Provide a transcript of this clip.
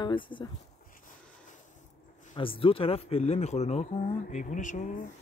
عزیزم. از دو طرف پله می‌خوره، نگاه کن ایوونشو.